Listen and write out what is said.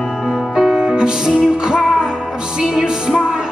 I've seen you cry, I've seen you smile.